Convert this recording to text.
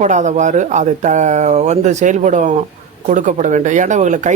படாதவாறு அதை வந்து செயல்பட கொடுக்கப்பட வேண்டும். ஏன்னா இவங்களை கை.